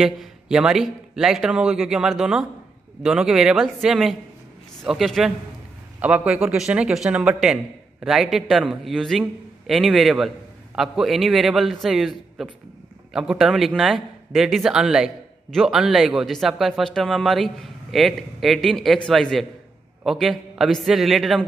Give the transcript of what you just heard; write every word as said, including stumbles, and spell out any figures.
ये हमारी like term हो गई क्योंकि हमारे दोनों दोनों के वेरिएबल सेम है। ओके स्टूडेंट, अब आपको एक और क्वेश्चन है, question number ten, write a term using any variable. आपको एनी वेरिएबल से यूज आपको टर्म लिखना है that is unlike, जो अनलाइक हो। जैसे आपका फर्स्ट टर्म हमारी eight eighteen x y z. Okay, अब इससे रिलेटेड हम।